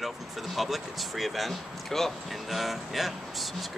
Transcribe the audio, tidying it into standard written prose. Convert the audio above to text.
Open for the public. It's a free event. Cool. And yeah, it's